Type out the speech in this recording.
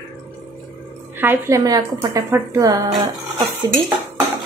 High ଫ୍ଲେମ୍ରେ ଆକୁ ଫଟାଫଟ କଷିବି।